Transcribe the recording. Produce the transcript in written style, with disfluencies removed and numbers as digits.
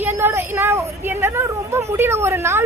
என்னால ரொம்ப முடியல. ஒரு நாள்.